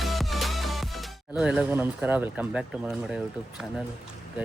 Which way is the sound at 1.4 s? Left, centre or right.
Centre.